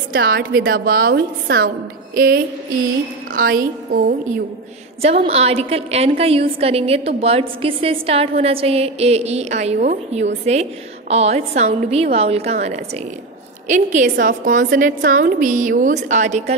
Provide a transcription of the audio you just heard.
Start with a vowel sound A, E, I, O, U. जब हम article an का use करेंगे तो वर्ड्स किससे स्टार्ट होना चाहिए? A, E, I, O, U से, और साउंड भी वाउल का आना चाहिए। In case of consonant sound we use article.